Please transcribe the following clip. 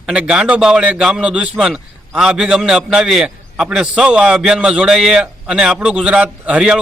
અને ગાંડો બાવળ એ ગામનો દુશ્મન, આ અભિગમને અપનાવીએ. આપણે સૌ આ અભિયાનમાં જોડાઈએ અને આપણું ગુજરાત હરિયાળું.